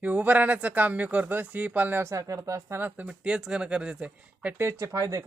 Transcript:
हे उभं राहण्याचं काम मी करतो. शेळी पालन व्यवसाय करत असताना तुम्ही टेच करणं गरजेचं आहे. या टेचचे फायदे.